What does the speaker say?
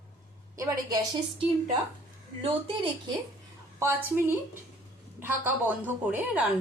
এবারে গ্যাসের স্টিমটা লোতে রেখে 5 মিনিট ঢাকা বন্ধ করে রান্না।